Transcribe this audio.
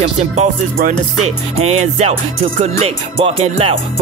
Pimps and bosses run the set, hands out to collect, barking loud.